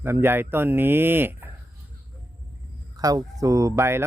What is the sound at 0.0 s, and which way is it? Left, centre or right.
Speech, centre.